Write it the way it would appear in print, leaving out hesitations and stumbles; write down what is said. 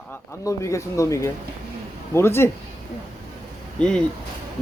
암놈이게 순놈이게 모르지? 이.